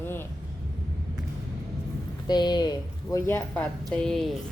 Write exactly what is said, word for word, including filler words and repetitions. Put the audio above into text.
เต วยปัตเต